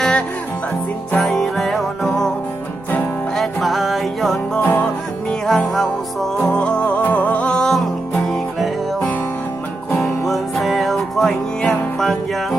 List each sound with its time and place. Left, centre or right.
0.0 s music: centre
3.3 s music: centre
6.4 s music: centre
10.0 s music: centre